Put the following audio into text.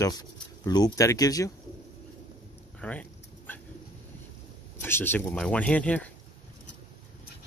Of lube that it gives you. All right. Push this in with my one hand here.